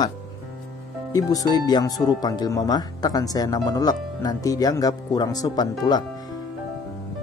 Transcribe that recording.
Ibu Suib yang suruh panggil mama, takkan saya nak menolak, nanti dianggap kurang sopan pula.